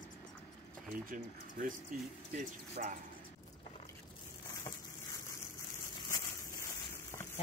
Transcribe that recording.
Cajun crispy fish fry.